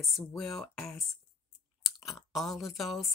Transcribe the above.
As well as all of those.